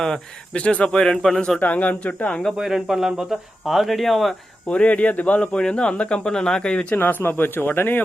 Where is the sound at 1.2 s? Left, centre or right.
Centre.